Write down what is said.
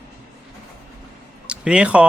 พี่นิค